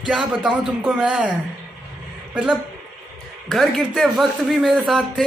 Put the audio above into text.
क्या बताऊं तुमको मैं, मतलब घर गिरते वक्त भी मेरे साथ थे।